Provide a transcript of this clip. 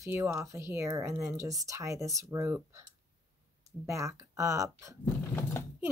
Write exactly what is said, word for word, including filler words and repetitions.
Few off of here and then just tie this rope back up. You